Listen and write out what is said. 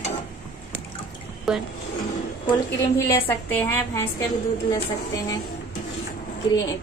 Full cream भी ले सकते हैं, भैंस का भी दूध ले सकते हैं। क्रीम।